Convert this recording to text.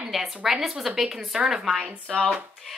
Redness was a big concern of mine, so.